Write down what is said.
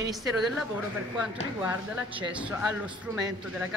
Ministero del Lavoro per quanto riguarda l'accesso allo strumento della